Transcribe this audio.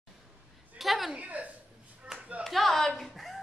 Kevin. Doug.